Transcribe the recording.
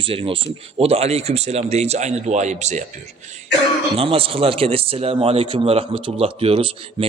Üzerine olsun. O da aleyküm selam deyince aynı duayı bize yapıyor. Namaz kılarken esselamu aleyküm ve rahmetullah diyoruz.